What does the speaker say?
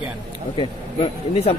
Oke, nah, ini sampai.